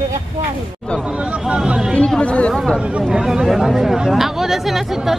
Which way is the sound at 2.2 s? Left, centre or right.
Left.